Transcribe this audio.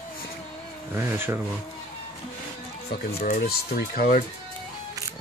Alright, I shut them all. Fucking Brodus, three colored.